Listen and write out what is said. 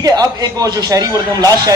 ठीक है, अब एक वो जो शायरी बोलते हैं, हम लास्ट।